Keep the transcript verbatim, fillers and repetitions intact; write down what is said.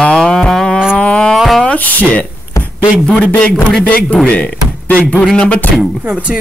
Ah, shit. Big booty, big booty, big booty. Big booty number two. Number two.